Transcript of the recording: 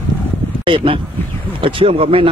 นะไปเชื่อมกับแม่น้ำ